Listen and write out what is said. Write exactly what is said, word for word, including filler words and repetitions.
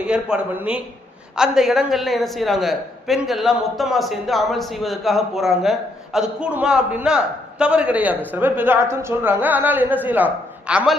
ஏற்பாடு பண்ணி அந்த இடங்கள்ல என்ன செய்யறாங்க, பெண்கள்லாம் மொத்தமா சேர்ந்து அமல் செய்வதற்காக போறாங்க. அது கூடுமா அப்படின்னா தவறு கிடையாது. சில பேர் பிதஅத்துன்னு சொல்றாங்க. ஆனால் என்ன செய்யலாம், அமல்.